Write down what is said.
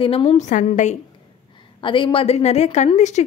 தினமும் சண்டை, அதே மாதிரி நிறைய கண் திருஷ்டி.